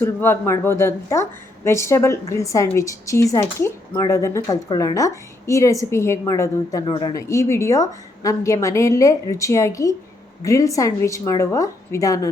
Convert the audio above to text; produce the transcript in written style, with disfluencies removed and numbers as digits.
ಸುಲಭವಾಗಿ ಮಾಡ್ಬೋದಂತ vegetable grill sandwich cheese ಹಾಕಿ ಮಾಡೋದನ್ನು ಕಲ್ತ್ಕೊಳ್ಳೋಣ. ಈ ರೆಸಿಪಿ ಹೇಗೆ ಮಾಡೋದು ಅಂತ ನೋಡೋಣ. ಈ ವಿಡಿಯೋ ನಮಗೆ ಮನೆಯಲ್ಲೇ ರುಚಿಯಾಗಿ ಗ್ರಿಲ್ ಸ್ಯಾಂಡ್ವಿಚ್ ಮಾಡುವ ವಿಧಾನ.